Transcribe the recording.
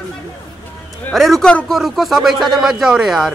अरे रुको रुको रुको, सब एक साथ मत जाओ रे यार।